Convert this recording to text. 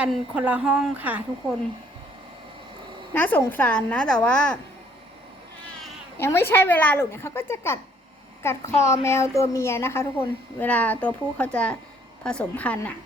กันคนละห้องค่ะทุกคน น่าสงสารนะ แต่ว่า ยังไม่ใช่เวลาลูกเนี่ยเขาก็จะกัดคอแมวตัวเมียนะคะ ทุกคนเวลาตัวผู้เขาจะผสมพันธุ์อะ